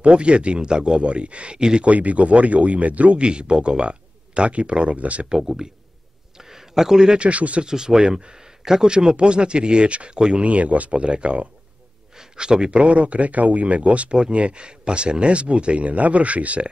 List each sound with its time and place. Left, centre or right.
0.0 s speech: right
1.9 s speech: right
3.2 s speech: right
6.3 s a sound: centre
7.2 s speech: right
7.6 s speech: right
8.3 s a sound: centre
8.8 s speech: right
10.1 s speech: right
10.4 s speech: right
12.4 s speech: right
12.7 s speech: right